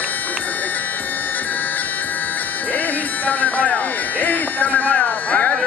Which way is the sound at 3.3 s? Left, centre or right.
Left.